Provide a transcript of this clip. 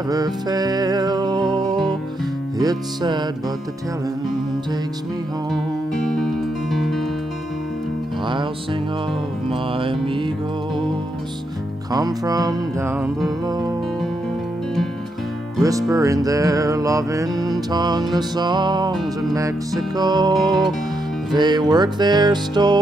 Never fail. It's sad, but the telling takes me home. I'll sing of my amigos, come from down below, whisper in their loving tongue the songs of Mexico. They work their stove.